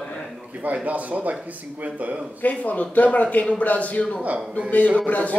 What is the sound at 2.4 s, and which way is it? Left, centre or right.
A man's voice, left.